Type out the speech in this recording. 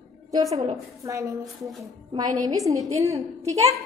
जोर से बोलो। My name is Nitin. My name is Nitin, ठीक है।